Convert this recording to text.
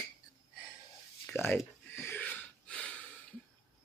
काय?